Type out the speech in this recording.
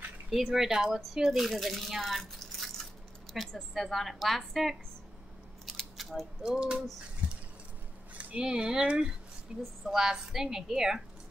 These were $1 too. These are the neon Princess says on it Lastex. I like those. And I think this is the last thing I hear.